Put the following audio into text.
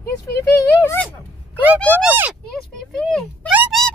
Yes, baby, yes. Go, go. Yes, baby.